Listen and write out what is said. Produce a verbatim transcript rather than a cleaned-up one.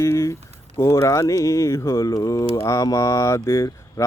কোরআনই হলো আমাদের।